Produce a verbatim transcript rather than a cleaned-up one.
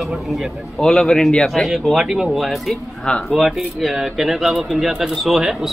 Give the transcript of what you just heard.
India का। All over India पे। ये गुवाहाटी में हुआ है सिर्फ। हाँ। Guwahati kennel club of India का जो शो है। उस।